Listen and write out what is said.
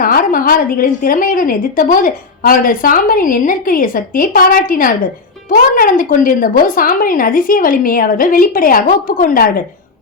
6 மகாரதிகளையும் திறமையுடன் எதிர்த்த போது அவர்கள் சாம்பனின் எண்ணற்குரிய சக்தியை பாராட்டினார்கள். போர் நடந்து கொண்டிருந்த போது சாம்பனின் அதிசய வலிமையை அவர்கள் வெளிப்படையாக ஒப்புக்கொண்டார்கள்.